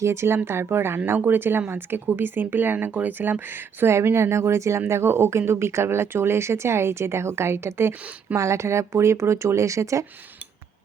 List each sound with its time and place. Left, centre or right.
0.0 s speech: right